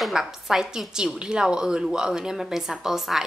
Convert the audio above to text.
เป็นแบบไซส์จิ๋วๆที่เราเออรู้ว่าเออเนี่ยมันเป็น sample size.